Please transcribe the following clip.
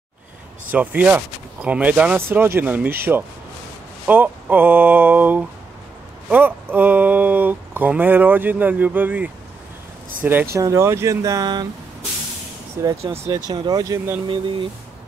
Sofija, kome je danas rođendan, Mišo? O, o, o, o, kome je rođendan, ljubavi? Srećan rođendan. Srećan, srećan rođendan, mili.